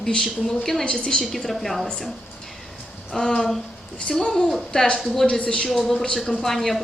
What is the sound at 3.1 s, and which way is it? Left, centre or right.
Speech, centre.